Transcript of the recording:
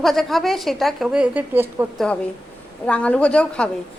ভাজা খাবে, সেটা ওকে টেস্ট করতে হবে। রাঙালু ভাজাও খাবে।